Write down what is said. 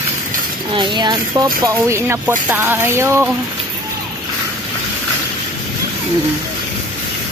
Ayan po, pauwi na po tayo.